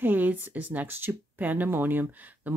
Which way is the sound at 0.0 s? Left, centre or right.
Right.